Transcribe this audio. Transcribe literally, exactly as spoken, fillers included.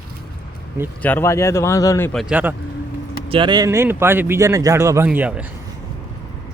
ચરવા જાય તો વાંધો નહીં, પણ ચર ચરે નહીં ને પાછી બીજાને ઝાડવા ભાંગી આવે.